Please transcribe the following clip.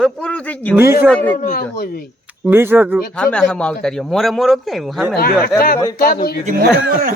હવે પૂરું થઈ ગયું. બીસો તું. બીસો તું. સામે સામે આવતા રહ્યો. મોરે મોરો ક્યાં આવ્યું? સામે સામે. મોરે મોરે.